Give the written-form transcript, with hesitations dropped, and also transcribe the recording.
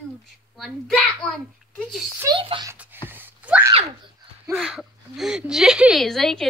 Huge one. That one. Did you see that? Wow! Jeez, I can.